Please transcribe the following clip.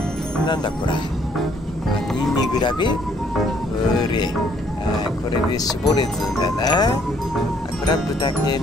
なんだこれ。あ、ニンニクだべ。うれ。あ、これで絞れずんだな。あ、これは豚系。